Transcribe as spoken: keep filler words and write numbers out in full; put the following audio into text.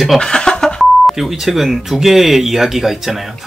그리고 이 책은 두 개의 이야기가 있잖아요.